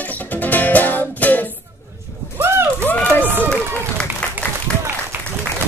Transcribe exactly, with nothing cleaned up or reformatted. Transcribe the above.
Танкист. Спасибо.